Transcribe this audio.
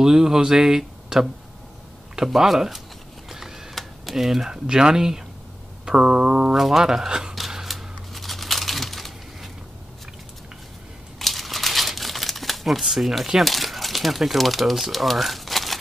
Blue Jose Tabata and Johnny Peralta. Let's see. I can't think of what those are.